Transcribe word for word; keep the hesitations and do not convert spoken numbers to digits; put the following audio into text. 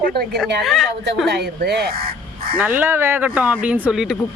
போட்டு வைக்கிறீங்க, அதான் சவு சவுன்னு ஆயிடுது. நல்லா வேகட்டும் அப்படின்னு சொல்லிட்டு குக்.